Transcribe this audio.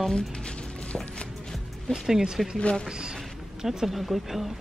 This thing is 50 bucks. That's an ugly pillow.